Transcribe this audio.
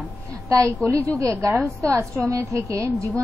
তাই কলিযুগে গার্হস্থ্য আশ্রমে থেকে জীবন।